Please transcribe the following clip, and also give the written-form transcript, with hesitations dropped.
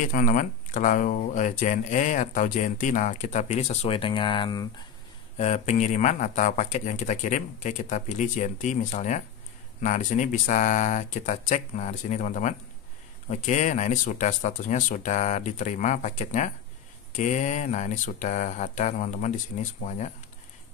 Teman-teman, kalau JNE atau JNT, nah kita pilih sesuai dengan pengiriman atau paket yang kita kirim. Oke, kita pilih JNT misalnya. Nah, di sini bisa kita cek. Nah, di sini teman-teman. Oke, nah ini sudah statusnya sudah diterima paketnya. Oke, nah ini sudah ada teman-teman di sini semuanya.